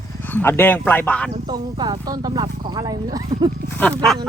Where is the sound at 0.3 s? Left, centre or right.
Centre.